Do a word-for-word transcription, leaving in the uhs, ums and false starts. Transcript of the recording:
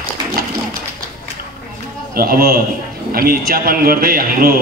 र अब हामी चियापान गर्दै हाम्रो।